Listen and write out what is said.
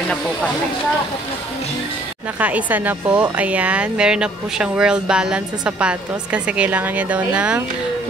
Na po kami. Nakaisa na po. Ayan. Meron na po siyang world balance sa sapatos kasi kailangan niya daw ng